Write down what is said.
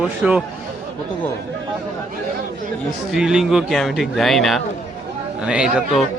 অবশ্য স্ত্রীলিঙ্গ কি আমি ঠিক জানি না, মানে এটা তো।